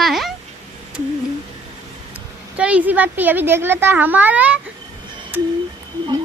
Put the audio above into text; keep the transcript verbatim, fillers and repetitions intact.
है। चलो इसी बात पे ये भी देख लेता है हमारे।